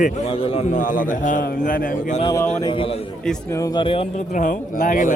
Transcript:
তোমাকে অন্য আলাদা। হ্যাঁ, আমি জানি, আমি কি মা বাবা অনেক স্নেহ করে অন্যত্র না গেলে।